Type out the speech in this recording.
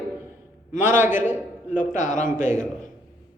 মারা গেলে লোকটা আরাম পেয়ে গেল।